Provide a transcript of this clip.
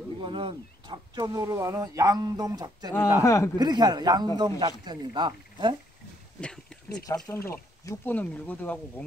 이거는 작전으로 하는 양동 작전이다. 그렇게 하는 거야. 양동 작전이다. 예? 그 작전도 육군은 밀고 들어가고.